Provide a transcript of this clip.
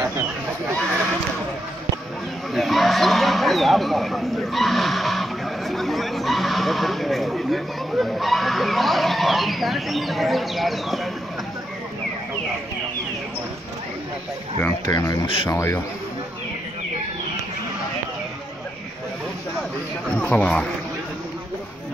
Lanterna aí no chão aí, ó. Vamos colar lá.